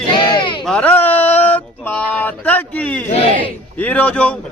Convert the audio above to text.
భారత్ మాతా key. ఈరోజు.